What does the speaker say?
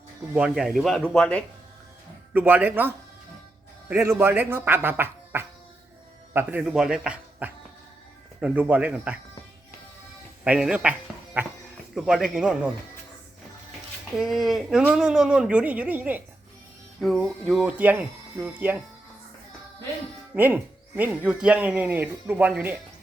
ลูกบอลใหญ่หรือว่าลูกบอลเล็ก ลูกบอลเล็กเนาะ ไปเล่นลูกบอลเล็กเนาะไปไปไปไป ไปไปเล่นลูกบอลเล็กไปไป นนลูกบอลเล็กกันไป ไปเลยเด้อไปไปลูกบอลเล็กอยู่โน่นโน่น เอ๊ะโน่นโน่นโน่นโน่นอยู่นี่อยู่นี่อยู่นี่ อยู่เตียงนี่อยู่เตียง มินมินอยู่เตียงนี่นี่นี่ลูกบอลอยู่นี่